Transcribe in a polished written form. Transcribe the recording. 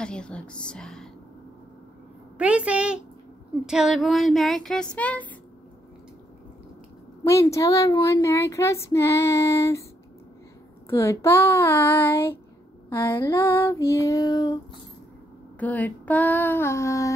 He looks sad. Breezy, tell everyone Merry Christmas. Wayne, tell everyone Merry Christmas. Goodbye. I love you. Goodbye.